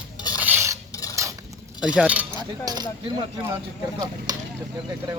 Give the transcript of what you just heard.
Clean ಮಾಡಿ, clean ಮಾಡಿ, ಕೆರ್ಕೊ. ಈ ಕಡೆ.